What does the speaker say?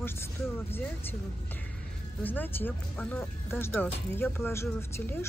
Может, стоило взять его? Вы знаете, оно дождалось меня. Я положила в тележку.